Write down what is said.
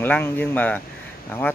Lăng, nhưng mà hoa.